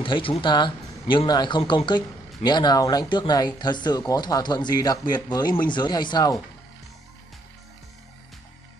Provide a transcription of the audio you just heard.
Thấy chúng ta nhưng lại không công kích, lẽ nào lãnh tước này thật sự có thỏa thuận gì đặc biệt với minh giới hay sao?